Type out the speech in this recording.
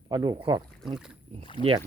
ปลาดุกคอกมันแยก